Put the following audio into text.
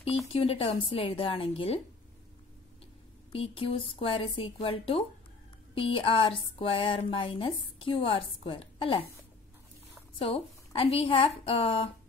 P ക്യൂവിന്റെ ടേംസിൽ എഴുതുകയാണെങ്കിൽ PQ square is equal to PR square minus QR square, അല്ലേ? So and we have